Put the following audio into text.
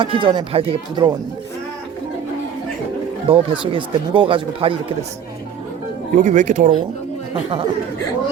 낳기 전에 발 되게 부드러웠는데. 너 뱃속에 있을 때 무거워가지고 발이 이렇게 됐어. 여기 왜 이렇게 더러워?